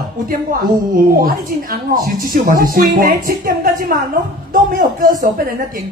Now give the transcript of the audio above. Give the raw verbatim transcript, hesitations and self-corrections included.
有点歌。有有有。哇，你真红哦！是这首嘛是新歌。我规暝七点到这马，拢拢没有歌手被人家点。